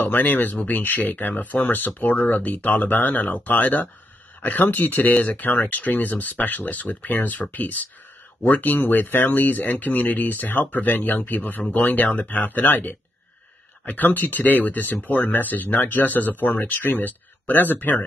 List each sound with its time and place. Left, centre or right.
0.0 s speech: left